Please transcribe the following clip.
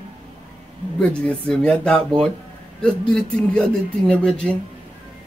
Bredrin, you see me I talk about. Just do the thing, you do the thing, bredrin.